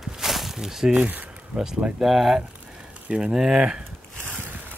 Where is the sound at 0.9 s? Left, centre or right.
Right.